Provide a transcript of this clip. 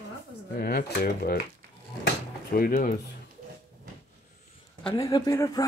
You don't have to, but that's what he does. A little bit of